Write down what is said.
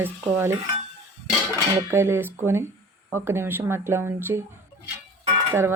వేసుకోవాలి. ములక్కాయలు వేసుకొని ఒక నిమిషం అట్లా ఉంచి తర్వాత.